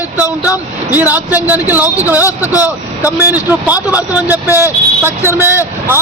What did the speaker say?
ఉంటాం. ఈ రాజ్యాంగానికి, లౌకిక వ్యవస్థకు కమ్యూనిస్టులు పాటుపడతామని చెప్పి తక్షణమే.